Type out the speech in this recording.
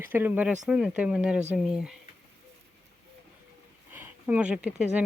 Хто любить рослини, той мене розуміє. Я можу піти за.